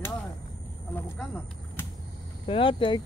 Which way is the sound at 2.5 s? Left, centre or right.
Left.